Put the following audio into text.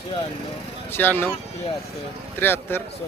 96 76 73.